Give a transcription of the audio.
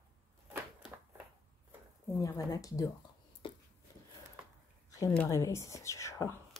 Et Nirvana qui dort. Rien ne le réveille, c'est ce chat.